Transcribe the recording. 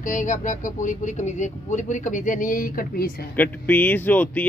कहेगा अपना पूरी पूरी कमीजें, पूरी पूरी कमीजें नहीं है, ये कट पीस है। कट पीस जो होती।